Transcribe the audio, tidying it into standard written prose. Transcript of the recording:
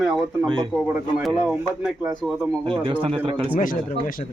ಯಾವತ್ತು ನಂಬಕ್ ಹೋಗ್ಬೇಡ ಕಣೋ. ಎಲ್ಲ 9ನೇ ಕ್ಲಾಸ್ ಓದೋ ಮಗು. ದೇವಸ್ಥಾನದ ಹತ್ರ ಕಳಿಸ್ಕೊಂಡಲ್ಲ.